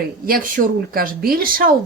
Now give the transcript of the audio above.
Якщо рулька ж більша, у